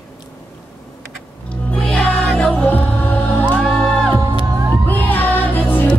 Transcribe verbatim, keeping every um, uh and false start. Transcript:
We are the world. We are the